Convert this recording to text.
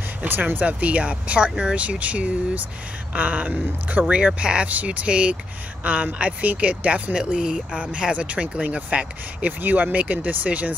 In terms of the partners you choose, career paths you take, I think it definitely has a trickling effect. If you are making decisions